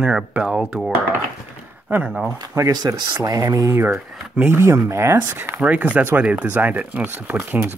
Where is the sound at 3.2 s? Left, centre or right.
Right.